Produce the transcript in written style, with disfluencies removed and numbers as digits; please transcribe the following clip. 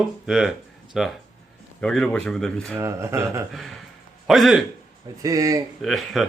예, 자 여기를 보시면 됩니다. 예. 화이팅! 화이팅! 예.